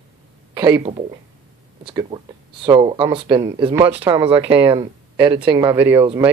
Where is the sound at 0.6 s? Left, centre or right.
Centre.